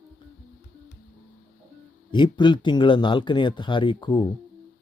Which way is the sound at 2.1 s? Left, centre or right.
Centre.